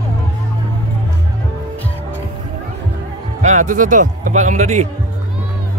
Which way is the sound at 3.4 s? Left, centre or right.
Right.